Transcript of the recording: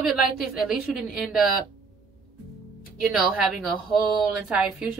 It like this, at least you didn't end up, you know, having a whole entire future.